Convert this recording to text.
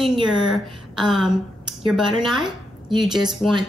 Your butter knife, you just want